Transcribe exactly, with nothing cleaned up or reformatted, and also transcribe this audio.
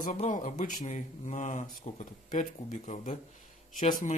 Забрал обычный на сколько тут, пять кубиков, да? Сейчас мы